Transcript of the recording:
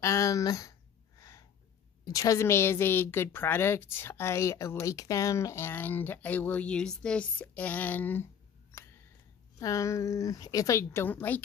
Tresemme is a good product. I like them and I will use this, and if I don't like